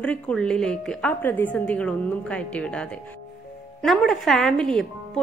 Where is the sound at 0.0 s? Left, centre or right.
Centre.